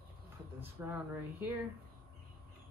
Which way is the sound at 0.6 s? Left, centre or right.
Centre.